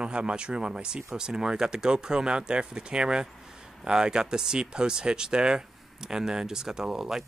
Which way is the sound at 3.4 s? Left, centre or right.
Centre.